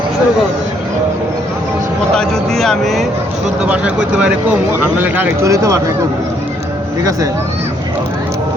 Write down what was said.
শুরু করুন। কথা যদি আমি শুদ্ধ ভাষায় কইতে পারি কমু, আর নাহলে ডাইরেক্ট চলিত ভাষায় কমু, ঠিক আছে?